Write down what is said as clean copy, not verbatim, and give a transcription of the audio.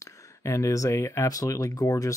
and is a absolutely gorgeous